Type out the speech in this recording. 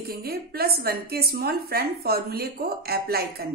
सीखेंगे +1 के small friend फॉर्मूले को अप्लाई करना।